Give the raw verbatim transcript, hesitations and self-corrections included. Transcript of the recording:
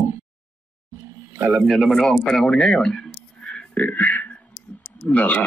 Alam niyo naman ho ang panahon ngayon. Eh, naka